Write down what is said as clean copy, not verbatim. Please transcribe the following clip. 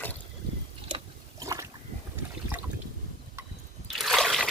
(no speech)